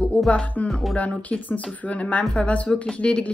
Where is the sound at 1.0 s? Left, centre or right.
Left.